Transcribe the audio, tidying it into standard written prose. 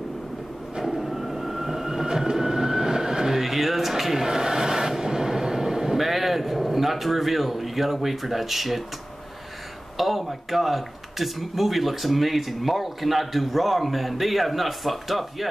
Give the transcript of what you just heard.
Yeah, that's a cape. Man, not to reveal. You gotta wait for that shit. Oh my god, this movie looks amazing. Marvel cannot do wrong, man. They have not fucked up yet.